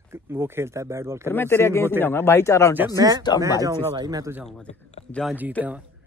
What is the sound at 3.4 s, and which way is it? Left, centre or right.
Speech, right.